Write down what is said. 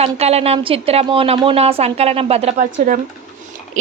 సంకలనం, చిత్రము, నమూనా, సంకలనం భద్రపరచడం.